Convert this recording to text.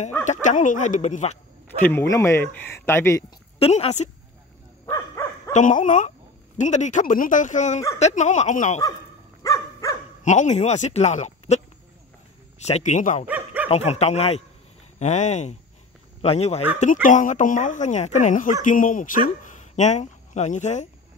Chắc chắn luôn, hay bị bệnh vặt thì mũi nó mề, tại vì tính axit trong máu nó. Chúng ta đi khám bệnh, chúng ta test máu mà ông nào máu nhiều axit là lập tức sẽ chuyển vào trong phòng trong ngay. Là như vậy, tính toan ở trong máu cả nhà, cái này nó hơi chuyên môn một xíu nha, là như thế.